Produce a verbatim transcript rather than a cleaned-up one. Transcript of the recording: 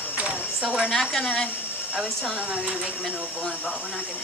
Yeah, so we're not gonna, I was telling them I'm gonna make them into a bowling ball. We're not gonna.